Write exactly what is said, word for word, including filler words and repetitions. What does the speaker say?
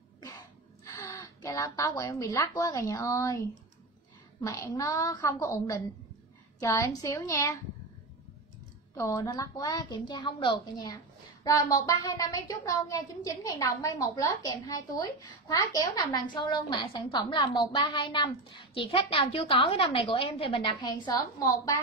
Cái laptop của em bị lắc quá cả nhà ơi. Mạng nó không có ổn định. Chờ em xíu nha. Trời, nó lắc quá, kiểm tra không được cả nhà. Rồi một ba hai năm em chút đâu nha, chín mươi chín ngàn đồng may một lớp kèm hai túi. Khóa kéo nằm đằng sau lưng, mã sản phẩm là một ba hai năm. Chị khách nào chưa có cái đầm này của em thì mình đặt hàng sớm. Một ba.